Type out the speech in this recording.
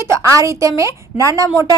તો આ રીતે મેં નાના મોટા